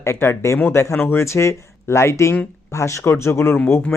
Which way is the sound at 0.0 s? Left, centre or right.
Left.